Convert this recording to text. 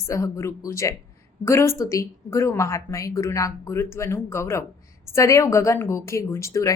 સહ ગુરુ પૂજન, ગુરુ સ્તુતિ, ગુરુ મહાત્મય, ગુરુના ગુરુત્વનું ગૌરવ સદૈવ ગગન ગોખે ગુંજતું રહે.